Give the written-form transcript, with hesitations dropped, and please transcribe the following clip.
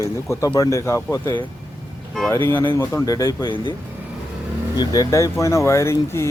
కొత్త బండే కాకపోతే వైరింగ్ అనేది మొత్తం డెడ్ అయిపోయింది. ఈ డెడ్ అయిపోయిన వైరింగ్కి